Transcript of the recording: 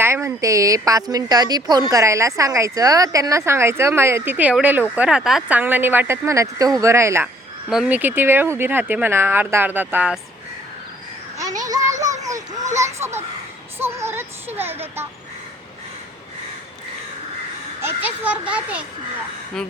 काय म्हणते, 5 मिनटं आधी फोन करायला सांगायचं त्यांना. सांगायचं तिथे एवढे लोक राहतात, चांगलं नाही वाटत म्हणा तिथे उभं राहायला. मम्मी किती वेळ उभी राहते म्हणा, अर्धा अर्धा तास. आणि लहान लहान मुलांसोबत समोरच शिवाय देता. याच्याच वर्गात एक मुलगा.